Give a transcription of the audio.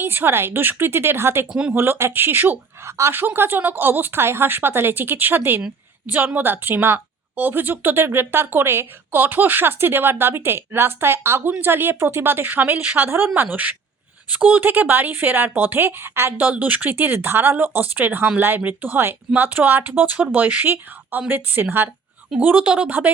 ছড়ায় দুষ্কৃতীদের হাতে খুন হলো এক শিশু। আশঙ্কাজনক অবস্থায় হাসপাতালে চিকিৎসাধীন জন্মদাত্রী মা। অভিযুক্তদের গ্রেপ্তার করে কঠোর শাস্তি দেওয়ার দাবিতে রাস্তায় আগুন জ্বালিয়ে প্রতিবাদে সামিল সাধারণ মানুষ। স্কুল থেকে বাড়ি ফেরার পথে একদল দুষ্কৃতীর ধারালো অস্ত্রের হামলায় মৃত্যু হয় মাত্র 8 বছর বয়সী অমৃত সিনহার। গুরুতরভাবে।